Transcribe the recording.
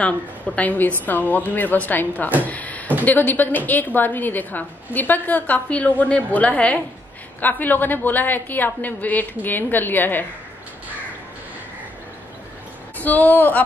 शाम को time waste ना हो। अभी मेरे पास टाइम था। देखो दीपक ने एक बार भी नहीं देखा। दीपक, काफ़ी लोगों ने बोला है कि आपने वेट गेन कर लिया है। सो।